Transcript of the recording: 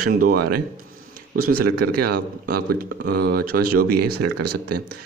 Option दो आ रहे हैं, उसमें सेलेक्ट करके आप आपको चॉइस जो भी है सेलेक्ट कर सकते हैं।